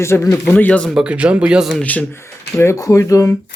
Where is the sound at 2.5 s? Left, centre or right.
Left.